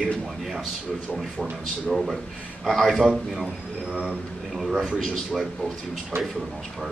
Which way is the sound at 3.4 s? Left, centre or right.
Centre.